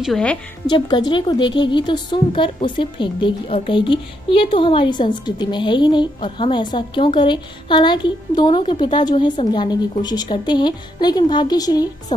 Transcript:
जो है जब गजरे को देखेगी तो सूंघ कर उसे फेंक देगी और कहेगी ये तो हमारी संस्कृति में है ही नहीं और हम ऐसा क्यों करें। हालांकि दोनों के पिता जो है समझाने की कोशिश करते हैं, लेकिन भाग्यश्री।